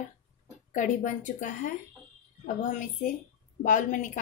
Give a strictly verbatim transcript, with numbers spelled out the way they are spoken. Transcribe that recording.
कढ़ी बन चुका है। अब हम इसे बाउल में निकाल।